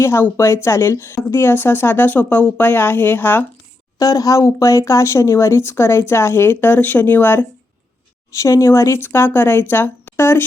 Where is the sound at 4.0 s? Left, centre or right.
Left.